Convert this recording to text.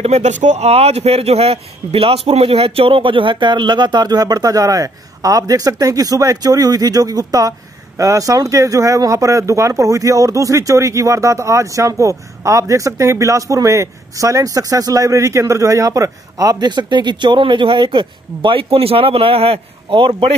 में दर्शकों, आज फिर जो है बिलासपुर में जो है चोरों का जो है कहर लगातार जो है बढ़ता जा रहा है। आप देख सकते हैं कि सुबह एक चोरी हुई थी जो कि गुप्ता साउंड के जो है वहां पर दुकान पर हुई थी और दूसरी चोरी की वारदात आज शाम को आप देख सकते हैं बिलासपुर में silent success library के अंदर जो है यहां पर आप देख सकते हैं कि चोरों ने जो है एक बाइक को निशाना बनाया है और बड़े।